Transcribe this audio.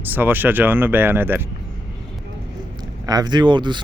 Savaşacağını beyan eder. Evdi ordusu.